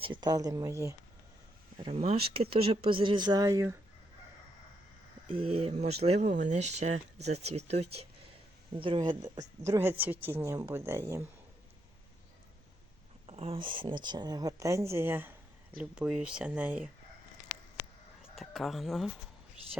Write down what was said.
Цвітали мої ромашки, теж позрізаю. І, можливо, вони ще зацвітуть. Друге цвітіння буде їм. Ось гортензія, любуюся нею. Така, ну, ще.